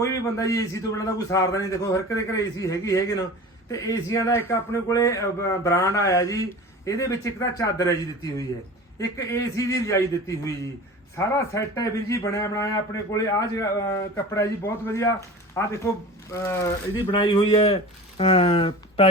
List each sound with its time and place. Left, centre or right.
0.0 s a man's voice: centre